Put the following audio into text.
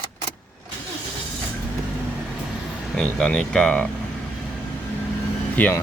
นี่ตอนนี้ก็ เที่ยง